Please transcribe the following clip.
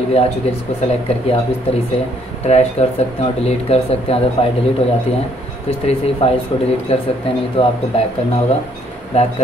भी आ चुकी है, जिसको सेलेक्ट करके आप इस तरीके से ट्रैश कर सकते हैं और डिलीट कर सकते हैं। अगर फाइल डिलीट हो जाती है तो इस तरीके से ही फाइल्स को डिलीट कर सकते हैं, नहीं तो आपको बैक करना होगा। बैक।